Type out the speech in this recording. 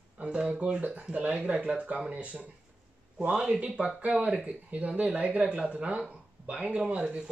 அந்த கோல்டு, இந்த Lycra cloth combination quality பக்காவாக இருக்குது. இது வந்து லைக்ரா கிளாத் தான், பயங்கரமாக இருக்குது.